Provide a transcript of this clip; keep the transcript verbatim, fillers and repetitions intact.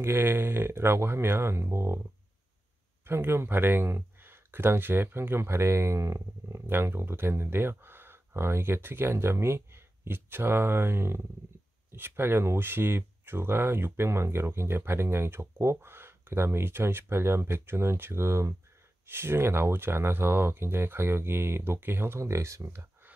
개라고 하면 뭐 평균 발행, 그 당시에 평균 발행량 정도 됐는데요. 어, 이게 특이한 점이 이천십팔 년 오십 주가 육백만 개로 굉장히 발행량이 적고, 그 다음에 이천십팔 년 백 주는 지금 시중에 나오지 않아서 굉장히 가격이 높게 형성되어 있습니다.